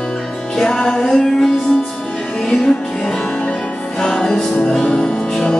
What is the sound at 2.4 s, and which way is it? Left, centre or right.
Music, centre.